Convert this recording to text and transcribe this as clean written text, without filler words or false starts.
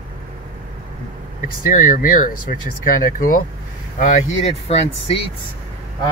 Exterior mirrors, which is kind of cool. Heated front seats.